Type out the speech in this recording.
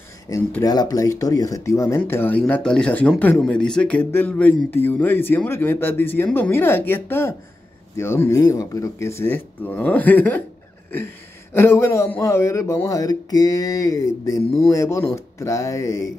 Entré a la Play Store y efectivamente hay una actualización, pero me dice que es del 21 de diciembre. ¿Qué me estás diciendo? Mira, aquí está. Dios mío, pero ¿qué es esto, no? Pero bueno, vamos a ver qué de nuevo nos trae.